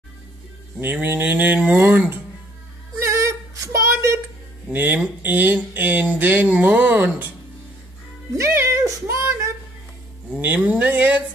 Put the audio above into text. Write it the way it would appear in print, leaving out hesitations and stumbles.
Nimm ihn in den Mund. Nee, ich mag net. Nimm ihn in den Mund. Nee, ich mag net. Nimm ne jetzt.